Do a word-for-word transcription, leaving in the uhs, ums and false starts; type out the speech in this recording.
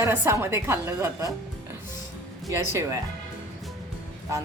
रसामध्ये खाल्लं जातं या शेवया.